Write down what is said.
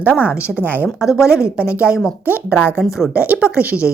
ആവശ്യത്തിനായും അതുപോലെ വിൽപ്പനയ്ക്കായും ഒക്കെ dragon fruit ഇപ്പോൾ കൃഷി ചെയ്യുന്നു.